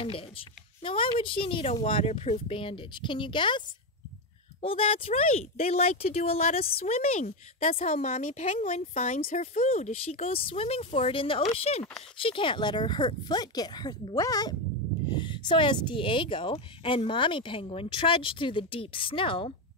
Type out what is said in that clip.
Bandage. Now, why would she need a waterproof bandage? Can you guess? Well, that's right. They like to do a lot of swimming. That's how Mommy Penguin finds her food. She goes swimming for it in the ocean. She can't let her hurt foot get wet. So as Diego and Mommy Penguin trudged through the deep snow,